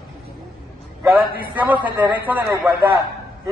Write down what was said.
Garanticemos el derecho de la igualdad.